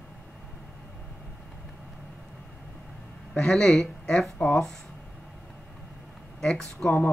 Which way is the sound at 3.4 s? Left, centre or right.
Centre.